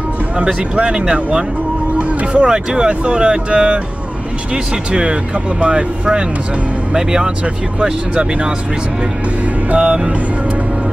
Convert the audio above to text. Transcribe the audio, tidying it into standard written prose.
I'm busy planning that one. Before I do, I thought I'd introduce you to a couple of my friends and maybe answer a few questions I've been asked recently.